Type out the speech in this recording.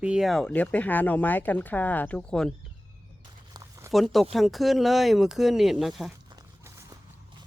ปรี้ยว เดี๋ยวไปหาหน่อไม้กันค่ะทุกคน ฝนตกทั้งคืนเลยเมื่อคืนนี่นะคะ